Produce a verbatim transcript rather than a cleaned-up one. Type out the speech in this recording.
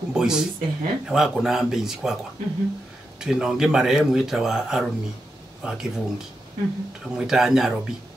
Boys. Boys, ehe. Na wakuna bass kwakwa. Mhm. Twina ungi marehemu itawa Aroni wa Kivungi. Mhm. Twamwitaa Nyarobi.